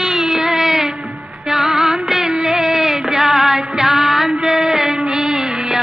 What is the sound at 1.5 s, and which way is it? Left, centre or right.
Music, centre.